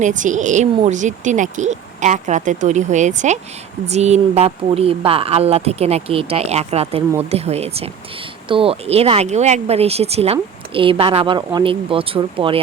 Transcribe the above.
শুনেছি এই মসজিদটি নাকি এক রাতে তৈরি হয়েছে, জিন বা পরী বা আল্লাহ থেকে নাকি এটা এক রাতের মধ্যে হয়েছে। তো এর আগেও একবার এসেছিলাম, এইবার আবার অনেক বছর পরে।